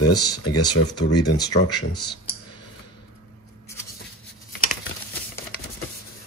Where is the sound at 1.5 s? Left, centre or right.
Left.